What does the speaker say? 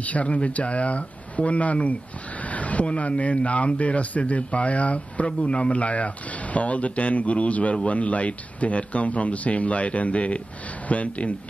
شرن وچ آیا، اوہناں نوں اوہناں نے نام دے رستے تے پایا، پربھو نال ملایا۔ All the 10 gurus were one light. They had come from the same light and they went in.